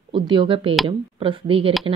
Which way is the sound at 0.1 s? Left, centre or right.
Right.